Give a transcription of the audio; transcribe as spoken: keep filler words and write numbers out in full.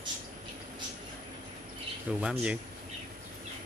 Dù bám dữ.